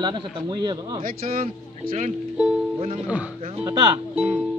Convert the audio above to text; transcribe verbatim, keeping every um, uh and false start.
Lana sa tangui he ba. Action. Action. Ata.